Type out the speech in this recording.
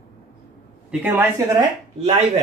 ठीक है, माइंस क्या कर रहा है, लाइव है।